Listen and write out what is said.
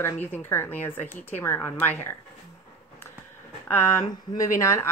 What I'm using currently as a heat tamer on my hair. Moving on,